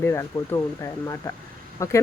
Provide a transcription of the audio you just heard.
రాలిపోతూ ఉంటాయి అన్నమాట. ఓకే.